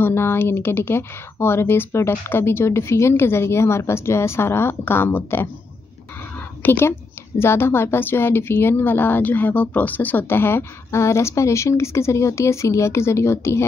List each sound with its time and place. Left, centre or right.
0.0 s a woman's voice: left
6.6 s a woman's voice: left